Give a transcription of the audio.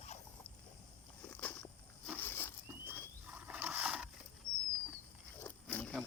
อันนี้ครับ